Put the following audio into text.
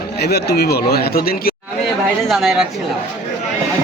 এবার তুমি বলো, এতদিন কি আমি ভাইরে জানাই রাখছিলাম।